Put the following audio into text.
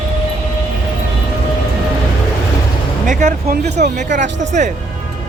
Maker phone দিছো? Maker আসতেছে?